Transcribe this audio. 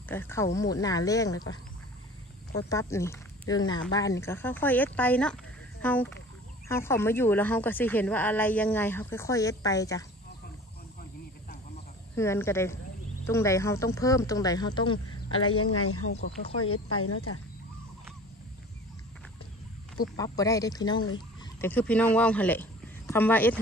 ก็เข้าหมู่หน้าแล้งแล้วก็ค่อยปรับนี่ เรื่องหน้าบ้านนี่ก็ค่อยๆเฮ็ดไปเนาะ เฮาเข้ามาอยู่แล้วเฮาก็สิเห็นว่าอะไรยังไง เฮาค่อยๆเฮ็ดไปจ้ะ เฮือนก็ได้ ตรงใดเฮาต้องเพิ่ม ตรงใดเฮาต้องอะไรยังไง เฮาก็ค่อยๆเฮ็ดไปเนาะจ้ะ ปุ๊บปั๊บบ่ได้เด้พี่น้องเอ้ย แต่คือพี่น้องเว้าหั่นแหละ คำว่าเฮ็ด